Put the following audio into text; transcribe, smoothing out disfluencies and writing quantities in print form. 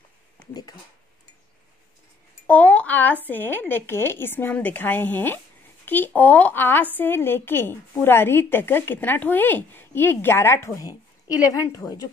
देखो, ओ आ से लेके इसमें हम दिखाए हैं कि ओ आ से लेके पूरा री तक कितना ठो है, ये 11 ठो है, 11 ठो है, जो।